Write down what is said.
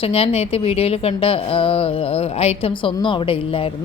പക്ഷെ ഞാൻ നേരത്തെ വീഡിയോയിൽ കണ്ട ഐറ്റംസ് ഒന്നും അവിടെ ഇല്ലായിരുന്നു.